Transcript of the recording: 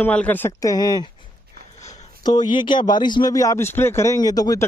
इस्तेमाल कर सकते हैं। तो ये क्या बारिश में भी आप स्प्रे करेंगे तो कोई।